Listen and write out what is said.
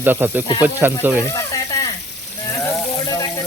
दाखवतोय, खूपच छान चव आहे. बटाटा.